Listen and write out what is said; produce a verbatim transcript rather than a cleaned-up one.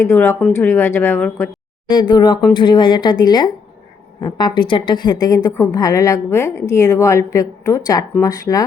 দু রকম ঝুরি ভাজা ব্যবহার করছি। দু রকম ঝুরি ভাজাটা দিলে পাপড়ি চাটটা খেতে কিন্তু খুব ভালো লাগবে। দিয়ে দেবো অল্প একটু চাট মশলা।